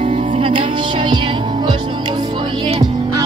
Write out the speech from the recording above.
Згадати, що є кожному своє.